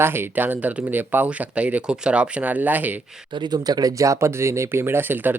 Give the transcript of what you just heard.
आहे. त्यानंतर तुम्ही ते पाहू शकता, इथे खूप सारा ऑप्शन आलेला आहे. तरी तुमच्याकडे ज्या पद्धतीने पेमेंट असेल तर.